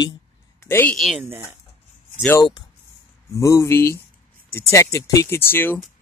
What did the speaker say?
They in that dope movie, Detective Pikachu.